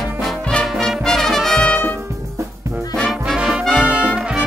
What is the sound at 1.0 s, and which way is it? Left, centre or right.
Brass instrument, centre.